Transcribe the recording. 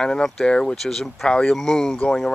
up there, which is probably a moon going around.